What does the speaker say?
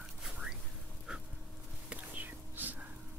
Free. Got you.